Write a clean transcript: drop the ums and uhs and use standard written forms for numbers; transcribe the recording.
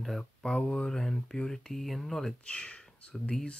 power and purity and knowledge. So these